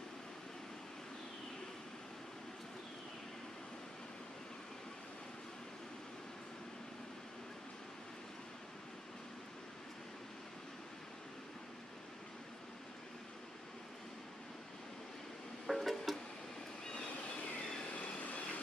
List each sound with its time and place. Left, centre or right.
15.6 s music: centre
18.2 s vehicle: left